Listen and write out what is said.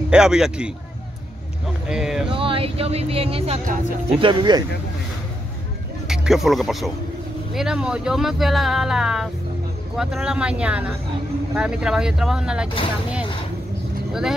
Ella vivía aquí. No, ahí yo vivía en esa casa. ¿Usted vivía ahí? ¿Qué fue lo que pasó? Mira, amor, yo me fui a las 4 de la mañana para mi trabajo. Yo trabajo en el ayuntamiento. Yo dejé